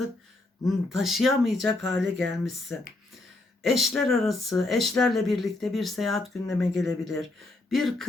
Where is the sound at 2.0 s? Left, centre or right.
Right.